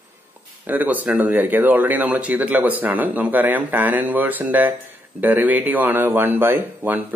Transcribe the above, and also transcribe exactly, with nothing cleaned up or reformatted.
ഒരു ക്വസ്റ്റ്യൻ ഉണ്ടെന്ന് വിചാരിക്കുക. അത് ഓൾറെഡി നമ്മൾ ചെയ്തിട്ടുള്ള ക്വസ്റ്റ്യൻ ആണ്. നമുക്കറിയാം ടാൻ ഇൻവേഴ്സിന്റെ ഡെറിവേറ്റീവ് ആണ് one by one.